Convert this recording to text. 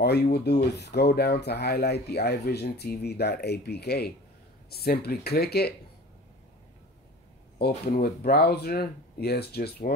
All you will do is go down to highlight the iVisionTV.apk. Simply click it. Open with browser. Yes, just